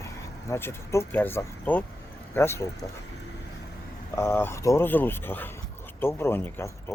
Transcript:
Значить, хто в керзах, хто в кросовках, хто в розгрузках, хто в броніках, хто.